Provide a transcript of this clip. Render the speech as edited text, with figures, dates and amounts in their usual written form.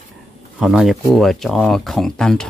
Họ nói cú cho khổng tan.